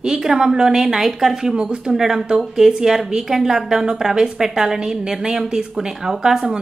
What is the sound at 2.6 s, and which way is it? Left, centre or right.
A woman's voice, centre.